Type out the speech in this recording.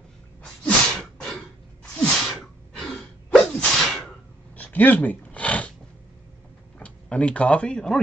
Excuse me. I need coffee? I don't